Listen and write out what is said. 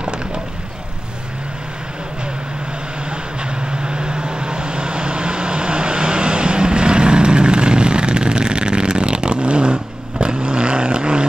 (no speech)